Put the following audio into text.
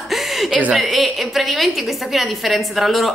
Esatto. E praticamente questa qui è una differenza tra loro.